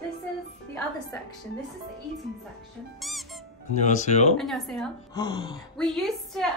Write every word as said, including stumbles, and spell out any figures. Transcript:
This is the other section. This is the eating section. 안녕하세요. 안녕하세요. We used to.